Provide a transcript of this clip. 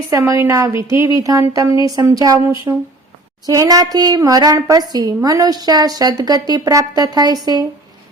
સમયના વિધિ વિધાન તમને સમજાવું છું, જેનાથી મરણ પછી મનુષ્ય સદગતિ પ્રાપ્ત થાય છે.